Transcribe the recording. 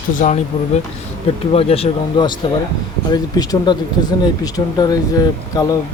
জ্বালানি পড়বে, পেট্রোল বা গ্যাসের গন্ধ আসতে পারে। আর এই যে পিস্টনটা দেখতেছেন, এই পিস্টনটার এই যে কালো